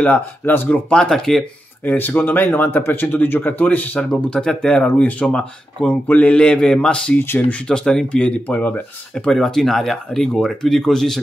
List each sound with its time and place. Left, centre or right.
0.0 s speech: left
0.9 s speech: centre
1.9 s speech: left
4.1 s speech: centre
4.8 s speech: left
5.2 s speech: centre
6.0 s speech: left
6.3 s speech: centre
7.2 s speech: left
7.6 s speech: centre
8.5 s speech: left
9.2 s speech: centre